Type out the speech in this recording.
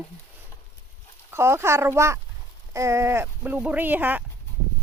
ขอคารวะบลูเบอรี่ฮะ